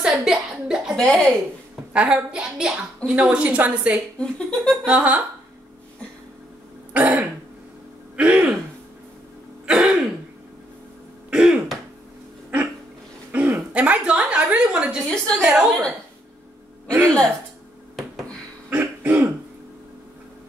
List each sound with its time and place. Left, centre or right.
0.0 s a sound: centre
0.9 s speech: centre
2.0 s a woman's voice: centre
4.2 s speech: centre
4.8 s a woman's voice: centre
6.9 s throat clearing: centre
8.2 s a woman's voice: centre
9.7 s throat clearing: centre
11.2 s throat clearing: centre
13.3 s a sound: centre
15.0 s a sound: centre
15.4 s a sound: centre
16.9 s music: right
18.7 s throat clearing: right